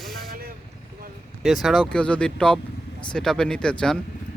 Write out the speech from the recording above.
এছাড়াও কেউ যদি টপ সেটআপে নিতে চান,